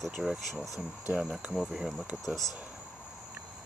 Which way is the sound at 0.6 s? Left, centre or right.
Left.